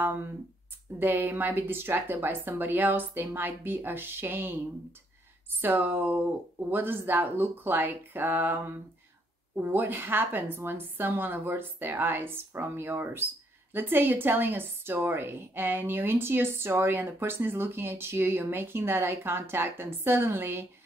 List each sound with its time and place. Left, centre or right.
0.0 s a woman's voice: right